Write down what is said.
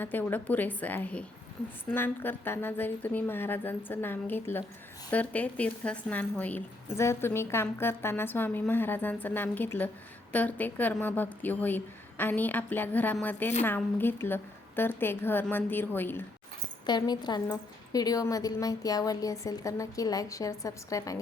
तेवढं पुरेसं आहे. स्नान करताना जरी तुम्ही महाराजांचं नाम घेतलं तर ते तीर्थस्नान होईल. जर तुम्ही काम करताना स्वामी महाराजांचं नाम घेतलं तर ते कर्मभक्ती होईल आणि आपल्या घरामध्ये नाम घेतलं तर ते घर मंदिर होईल. तर मित्रांनो, व्हिडिओमधील माहिती आवडली असेल तर नक्की like, share, subscribe आणि.